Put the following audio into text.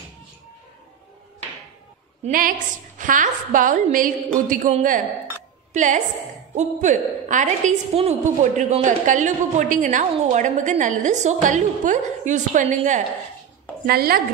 Next half Pavul milk ஊற்றிக்கோங்க. Plus உப்பு அரை டீஸ்பூன் உப்பு போட்டிருக்கோங்க. கல் உப்பு போட்டிங்கன்னா உங்கள் உடம்புக்கு நல்லது. ஸோ கல் உப்பு யூஸ் பண்ணுங்கள். நல்லா.